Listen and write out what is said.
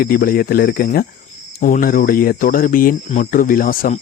செட்டிபாளையத்தில் இருக்குங்க. ஓனருடைய தொடர்பு எண் மற்றும் விலாசம்.